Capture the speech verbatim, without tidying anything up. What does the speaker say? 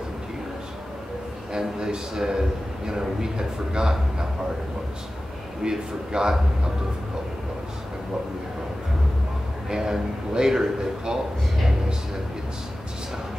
In tears. And they said, you know, we had forgotten how hard it was. We had forgotten how difficult it was and what we had gone through. And later they called me and they said, it's, it's astonishing.